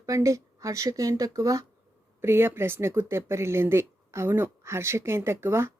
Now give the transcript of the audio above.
చెప్పండి, హర్షకేం తక్కువ? ప్రియ ప్రశ్నకు తెప్పరిల్లింది. అవును, హర్షకేం తక్కువ?